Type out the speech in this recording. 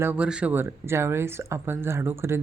वर्षभर ज्यावेळेस आपण झाडू खरेदी.